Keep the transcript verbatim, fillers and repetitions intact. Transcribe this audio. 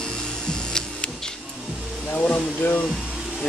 Now what I'm gonna do